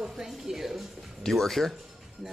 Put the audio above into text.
Thank you. Do you work here?